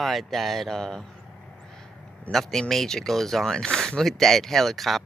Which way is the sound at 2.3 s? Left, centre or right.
Left.